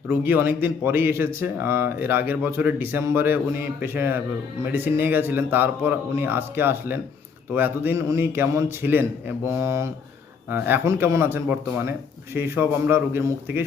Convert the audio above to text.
রুগী অনেক দিন পরেই এসেছে। এর আগের বছরের ডিসেম্বরে উনি পেশেন্ট মেডিসিন নিয়ে গেছিলেন, তারপর উনি আজকে আসলেন। তো এতদিন উনি কেমন ছিলেন এবং এখন কেমন আছেন বর্তমানে, সেই সব আমরা রুগীর মুখ থেকেই।